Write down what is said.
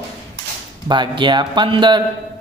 ભાગ્યા 15.